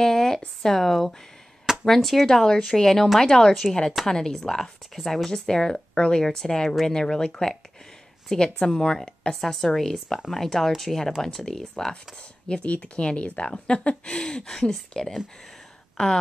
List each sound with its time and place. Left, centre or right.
0.0 s a sound: centre
0.6 s speech: centre
8.5 s speech: centre